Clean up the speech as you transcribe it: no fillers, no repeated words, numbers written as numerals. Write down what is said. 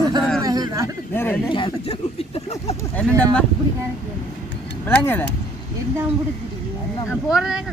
என்னண்டம்மா விளங்கல? எல்லாம் பிடிச்சிருக்கு. போறதே.